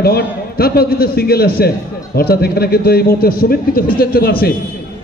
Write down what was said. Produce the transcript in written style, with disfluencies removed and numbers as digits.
Dot, তারপর কিন্তু single এসছে। অর্থাৎ এখানে কিন্তু এই মুহূর্তে সুমিত কিন্তু দেখতে পাচ্ছি।